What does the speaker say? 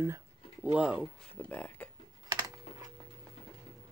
Low for the back.